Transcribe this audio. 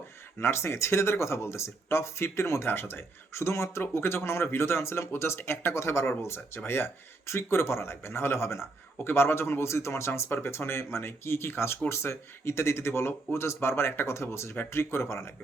নার্সিংয়ে ছেলেদের কথা বলতেছে, টপ 50-র মধ্যে আসা যায়। শুধুমাত্র ওকে যখন আমরা ভিডিওতে আনছিলাম, ও জাস্ট একটা কথাই বারবার বলছে যে ভাইয়া ট্রিক করে পড়া লাগবে, না হলে হবে না। ওকে বারবার যখন বলছি তোমার চান্স পাওয়ার পেছনে মানে কি কি কাজ করছে ইত্যাদি ইত্যাদি বলো, ও জাস্ট বারবার একটা কথা বলছে যে ভাইয়া ট্রিক করে পড়া লাগবে।